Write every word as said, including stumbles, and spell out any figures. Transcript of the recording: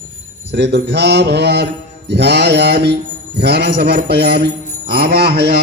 శ్రీ దుర్గా భవాని ధ్యాయామి, ధ్యానం సమర్పయామి, ఆవాహయామి.